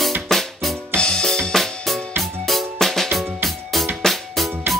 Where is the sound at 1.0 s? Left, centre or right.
Centre.